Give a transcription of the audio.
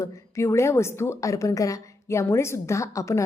पिवळ्या वस्तू अर्पण करा. यामुळे सुद्धा आपण.